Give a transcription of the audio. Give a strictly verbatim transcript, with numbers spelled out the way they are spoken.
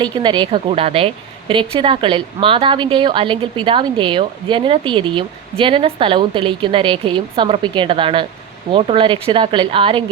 തെളിയിക്കുന്ന രേഖ കൂടാതെ രക്ഷിതാക്കളിൽ മാതാവിന്റെയോ അല്ലെങ്കിൽ പിതാവിന്റെയോ ജനനത്തീയതിയും ജനനസ്ഥലവും തെളിയിക്കുന്ന രേഖയും സമർപ്പിക്കേണ്ടതാണ്. വോട്ടുള്ള രക്ഷിതാക്കളിൽ ആരെങ്കിലും.